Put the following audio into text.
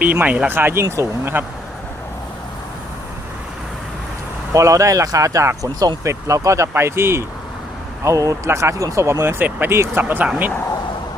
ปีใหม่ราคายิ่งสูงนะครับ พอเราได้ราคาจากขนส่งเสร็จเราก็จะไปที่ เอาราคาที่ขนส่งประเมินเสร็จไปที่สรรพสามิต